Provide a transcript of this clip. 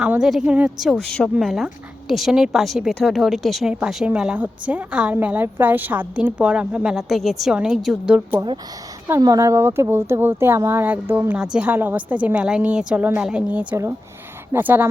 আমাদের এখানে হচ্ছে উৎসব মেলা, স্টেশনের পাশে, বেথুয়াডহরি স্টেশনের পাশে মেলা হচ্ছে। আর মেলার প্রায় 7 দিন পর আমরা মেলাতে গেছি, অনেক যুদ্ধর পর। আর মনার বাবাকে বলতে বলতে আমার একদম নাজেহাল অবস্থা যে মেলায় নিয়ে চলো, মেলায় নিয়ে চলো। বেচারা।